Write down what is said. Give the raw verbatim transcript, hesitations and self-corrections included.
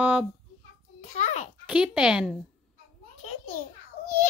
Cat. Kitten. Kitty.